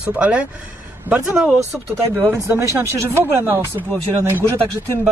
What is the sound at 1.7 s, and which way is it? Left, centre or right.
Speech, centre.